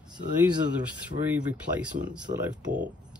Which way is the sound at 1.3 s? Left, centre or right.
Centre.